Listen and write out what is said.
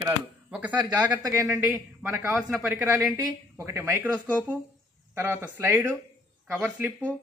పరికరాలు ఒకసారి జాగ్రత్తగా ఏంటండి, మనకు కావాల్సిన పరికరాలు ఏంటి? ఒకటి మైక్రోస్కోపు, తర్వాత slide, cover slip.